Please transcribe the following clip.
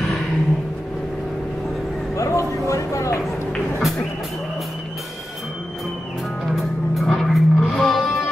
По-русски говори, пожалуйста.